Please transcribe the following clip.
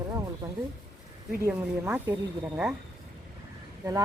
உங்களுக்கு வந்து வீடியோ மூலியமாக தெரிவிக்கிறேங்க. இதெல்லாம்.